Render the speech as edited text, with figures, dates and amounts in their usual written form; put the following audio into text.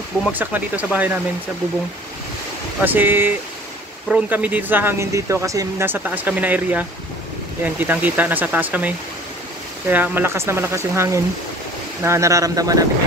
Bumagsak na dito sa bahay namin, sa bubong. Kasi prone kami dito sa hangin dito kasi nasa taas kami na area. Ayan, kitang-kita, nasa taas kami. Kaya malakas na malakas yung hangin na nararamdaman namin.